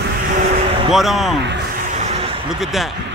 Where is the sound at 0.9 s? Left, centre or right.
Centre.